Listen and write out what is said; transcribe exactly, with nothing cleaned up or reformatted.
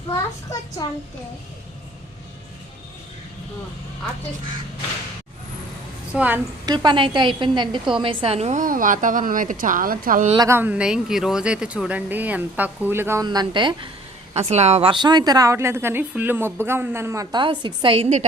పోసుకోవచ్చు అంతే. సో అంట్ల పని అయితే అయిపోయిందండి, తోమేశాను. వాతావరణం అయితే చాలా చల్లగా ఉంది. ఇంక ఈ రోజు అయితే చూడండి ఎంత కూల్గా ఉందంటే అసలు వర్షం అయితే రావట్లేదు కానీ ఫుల్ మబ్బుగా ఉందన్నమాట. సిక్స్ అయింది.